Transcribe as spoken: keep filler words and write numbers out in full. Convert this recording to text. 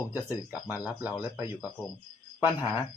องค์จะเสด็จกลับมารับเราและไปอยู่กับพระองค์ปัญหา